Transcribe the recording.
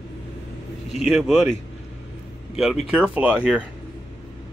Yeah, buddy. Got to be careful out here.